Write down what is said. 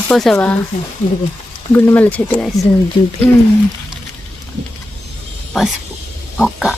పోసావా? ఇదిగో. గుండుమల్ల చెట్టు guys. పసుపు మొక్క.